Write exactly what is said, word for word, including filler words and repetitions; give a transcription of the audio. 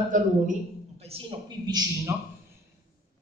Maddaloni, un paesino qui vicino.